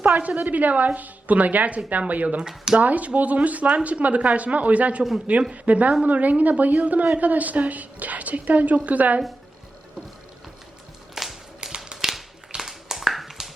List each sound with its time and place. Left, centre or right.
0.2 s a woman's voice: right
2.4 s speech: centre
2.7 s a woman's voice: right
5.6 s a woman's voice: right
11.1 s a sound: centre
11.9 s typewriter: centre
12.6 s a sound: centre